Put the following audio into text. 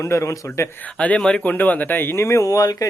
கொண்டு வருவேன்னு சொல்லிட்டு அதே மாதிரி கொண்டு வந்துட்டேன். இனிமே உன் வாழ்க்கை.